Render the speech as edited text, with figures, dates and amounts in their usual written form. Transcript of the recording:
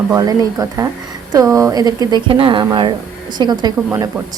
বলেন এই কথা। তো এদেরকে দেখে না আমার সে কথাই খুব মনে পড়ছে।